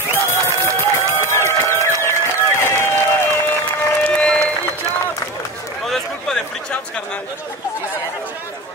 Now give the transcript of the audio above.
Todo es culpa de Free Chaps, carnal.